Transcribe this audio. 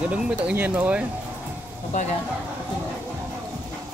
Cứ đứng mới tự nhiên rồi. Coi kìa.